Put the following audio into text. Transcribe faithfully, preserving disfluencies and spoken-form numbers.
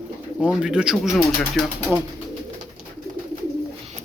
Oğlum video çok uzun olacak ya. on.